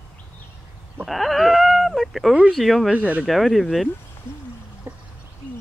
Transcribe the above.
Ah, look. Oh, she almost had a go at him then.